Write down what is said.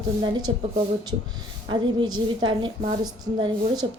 చెప్పుకోవచ్చు. అది మీ జీవితాన్ని మారుస్తుందని కూడా.